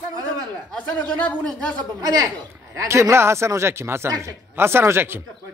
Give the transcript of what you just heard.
Hasan Hoca ne bu ne zaman? Hadi. Kim la Hasan Hoca kim? Hasan Hoca. Hasan Hoca kim?